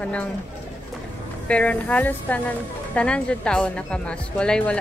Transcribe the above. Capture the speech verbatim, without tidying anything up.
Kanang pero halos tanan tanan jud tao nakamask. Walay wala.